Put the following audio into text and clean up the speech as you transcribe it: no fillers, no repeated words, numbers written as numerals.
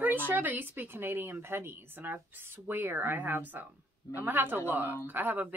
Pretty sure there used to be Canadian pennies, and I swear I have some. Maybe, I'm gonna have to look. I have a